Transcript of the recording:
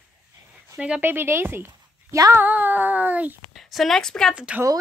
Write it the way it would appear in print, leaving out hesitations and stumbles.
I got Baby Daisy. Yay! So next we got the Toad.